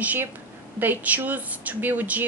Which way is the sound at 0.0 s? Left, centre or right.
Right.